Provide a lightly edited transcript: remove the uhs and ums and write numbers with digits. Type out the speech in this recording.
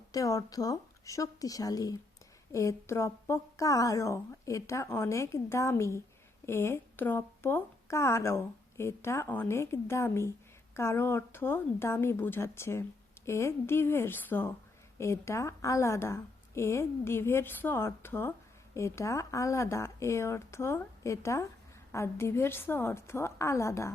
অর্থ শক্তিশালী। È troppo caro, এটা অনেক দামি। È troppo caro, এটা অনেক দামি। Caro অর্থ দামি বোঝাচ্ছে। È diverso, এটা আলাদা। È diverso অর্থ এটা আলাদা। এ অর্থ এটা আর diverso অর্থ আলাদা।